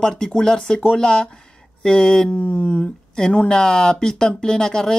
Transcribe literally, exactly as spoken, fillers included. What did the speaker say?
Particular se cola en, en una pista en plena carrera.